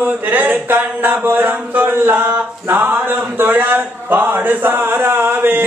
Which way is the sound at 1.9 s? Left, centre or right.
Right.